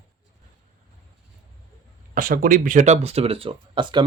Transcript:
আশা করি বিষয়টা বুঝতে পেরেছো। আজকে আমি।